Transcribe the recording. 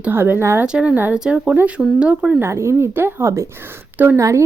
হবে। নাড়াচাড়া নাড়াচাড়া করে সুন্দর করে নাড়িয়ে নিতে হবে। তো নাড়িয়ে।